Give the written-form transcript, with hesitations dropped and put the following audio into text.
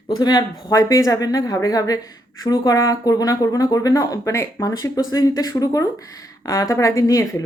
প্রথমে আর ভয় পেয়ে যাবেন না, ঘাবড়ে ঘাবড়ে শুরু করা, করবো না করবো না করবেন না, মানে মানসিক প্রস্তুতি নিতে শুরু করুন, তারপর একদিন নিয়ে ফেলুন।